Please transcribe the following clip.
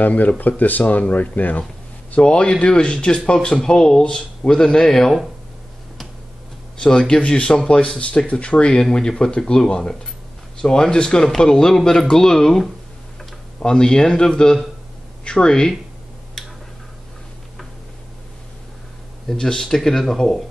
I'm going to put this on right now. So all you do is you just poke some holes with a nail, so it gives you some place to stick the tree in when you put the glue on it. So I'm just going to put a little bit of glue on the end of the tree and just stick it in the hole.